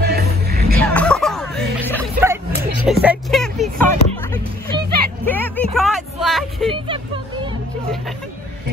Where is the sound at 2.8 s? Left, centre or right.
Centre.